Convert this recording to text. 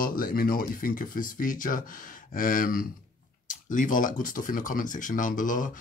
Let me know what you think of this feature. Leave all that good stuff in the comment section down below.